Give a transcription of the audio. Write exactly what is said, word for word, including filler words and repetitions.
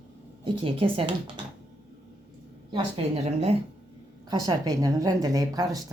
İkiye keselim. Yaş peynirimle kaşar peynirini rendeleyip karıştırdım.